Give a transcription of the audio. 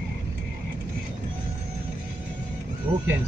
Walk-in.